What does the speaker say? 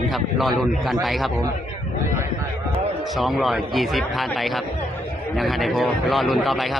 ครับรอลุ้นกันไปครับผม220ผ่านไปครับ ยังหาได้โพรอลุ้นต่อไปครับ